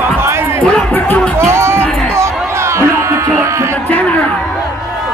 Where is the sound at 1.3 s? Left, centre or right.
Right.